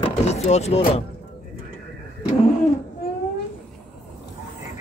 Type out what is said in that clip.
Jicha ochilaveradi.